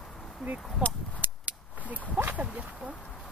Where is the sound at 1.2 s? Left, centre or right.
Right.